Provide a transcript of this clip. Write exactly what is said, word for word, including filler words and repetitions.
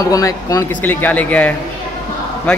आपको मैं कौन किसके लिए क्या लेके आया है। बाकी।